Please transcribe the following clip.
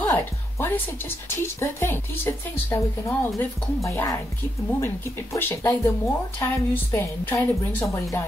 What is it? Just teach the thing. Teach the thing so that we can all live kumbaya and keep it moving and keep it pushing. Like, the more time you spend trying to bring somebody down.